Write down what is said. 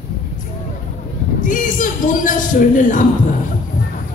Diese wunderschöne Lampe.